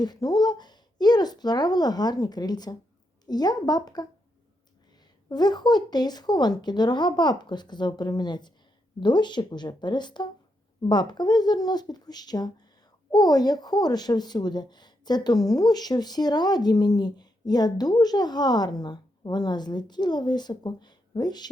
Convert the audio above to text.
Зітхнула і розправила гарні крильця. Я бабка. Виходьте із хованки, дорога бабко, сказав промінець. Дощик уже перестав. Бабка визирнула з-під куща. О, як хороше всюди. Це тому, що всі раді мені. Я дуже гарна. Вона злетіла високо, вище.